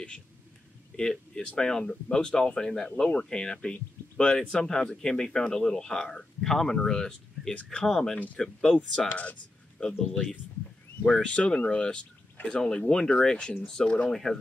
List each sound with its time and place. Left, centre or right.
0.9 s speech: centre
9.1 s speech: left
11.1 s speech: centre
11.3 s speech: left